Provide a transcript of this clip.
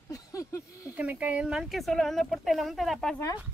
Que me caes mal, que solo ando por telón te la pasas.